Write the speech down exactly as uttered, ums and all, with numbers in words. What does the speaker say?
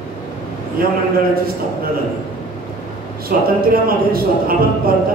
या मंडळाची स्थापना झाली. स्वातंत्र्यामध्ये स्वतः आपण.